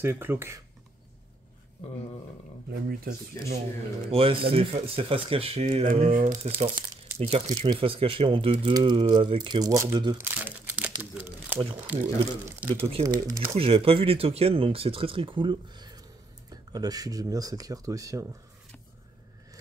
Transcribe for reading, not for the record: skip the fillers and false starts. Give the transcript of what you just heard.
C'est Cloak. La mutation. C'est caché, Non, Ouais, c'est face cachée, La c'est ça. Les cartes que tu mets face cachée en 2-2 avec Ward 2. Ouais, le truc de Ah, du coup, de Karlov. Le token du coup, j'avais pas vu les tokens, donc c'est très très cool. Ah, la chute, j'aime bien cette carte aussi, hein.